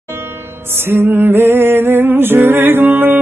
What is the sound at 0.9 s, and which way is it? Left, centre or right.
Music, right.